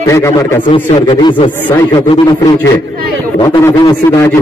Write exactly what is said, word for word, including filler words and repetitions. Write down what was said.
Pega a marcação, se organiza, sai jogando na frente. Bota na velocidade.